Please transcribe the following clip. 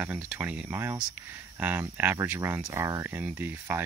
to 28 miles. Average runs are in the 5